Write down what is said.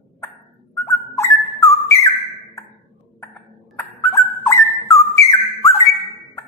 (no speech)